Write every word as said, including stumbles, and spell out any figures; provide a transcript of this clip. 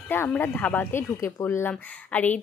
আমরা ধাবাতে ঢুকে পড়লাম। আর এই।